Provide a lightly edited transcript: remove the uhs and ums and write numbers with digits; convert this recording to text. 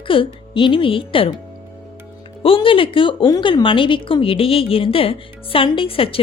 இனிமையை தரும். உங்களுக்கு உங்கள் மனைவிக்கும் இடையே இருந்த சண்டை.